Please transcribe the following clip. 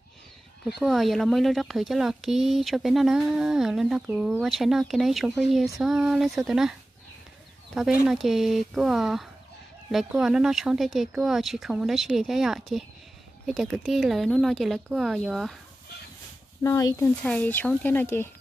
Kuv kuj yuav los muaj ib lub zaub qhwv coj los kib rau peb noj na. Los nrog kuv ua tshais noj kiag na ib tsoom phooj ywg txhua leej txhua tus na. Tau peb no ces kuj lawv kuj noj noj tshoob thiab ces kuj tsis khoom mus dab tsi li thiab yom. Ces peb cov kwv tij lawv hnub no ces lawv kuj yuav noj ib tug ntxhais tshoob thiab no ces.